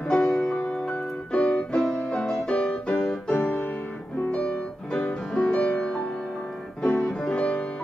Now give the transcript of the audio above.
(no speech)